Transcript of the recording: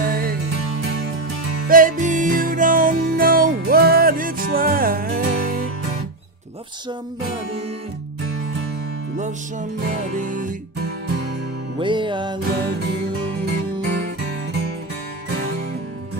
Baby, you don't know what it's like to love somebody, to love somebody the way I love you.